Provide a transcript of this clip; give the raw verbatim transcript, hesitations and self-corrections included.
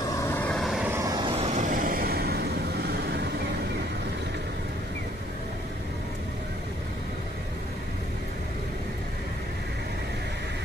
(no speech)